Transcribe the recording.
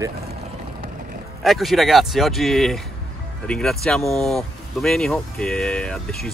Eccoci ragazzi, oggi ringraziamo Domenico che ha deciso